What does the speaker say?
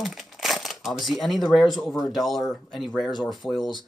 Obviously, any of the rares over $1, any rares or foils.